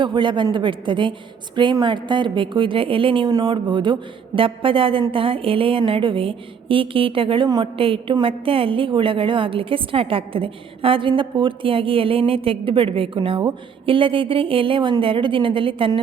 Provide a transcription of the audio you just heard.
ಹುಳ ಬಂದು ಬಿಡ್ತದೆ. ಸ್ಪ್ರೇ ಮಾಡ್ತಾ ಇರಬೇಕು. ಇದರ ಎಲೆ ನೀವು ನೋಡ್ಬೋದು, ದಪ್ಪದಾದಂತಹ ಎಲೆಯ ನಡುವೆ ಈ ಕೀಟಗಳು ಮೊಟ್ಟೆ ಇಟ್ಟು ಮತ್ತೆ ಅಲ್ಲಿ ಹುಳಗಳು ಆಗಲಿಕ್ಕೆ ಸ್ಟಾರ್ಟ್ ಆಗ್ತದೆ. ಆದ್ದರಿಂದ ಪೂರ್ತಿಯಾಗಿ ಎಲೆಯನ್ನೇ ತೆಗೆದು ಬಿಡಬೇಕು ನಾವು. ಇಲ್ಲದಿದ್ದರೆ ಎಲೆ ಒಂದೆರಡು ದಿನದಲ್ಲಿ ತನ್ನ.